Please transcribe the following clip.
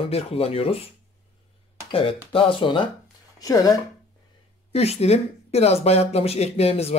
Bir kullanıyoruz. Evet, daha sonra şöyle 3 dilim biraz bayatlamış ekmeğimiz var.